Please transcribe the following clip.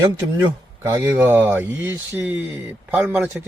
0.6 가격은 28만원.